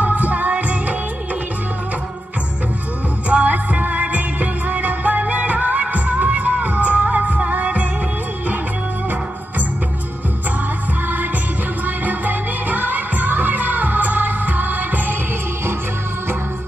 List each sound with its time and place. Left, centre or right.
0.0 s music: right
3.3 s music: right
11.8 s music: right